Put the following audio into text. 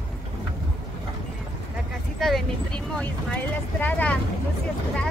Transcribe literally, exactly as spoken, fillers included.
La casita de mi primo Ismael Estrada, Lucia Estrada.